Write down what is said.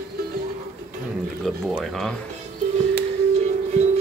Good boy, huh?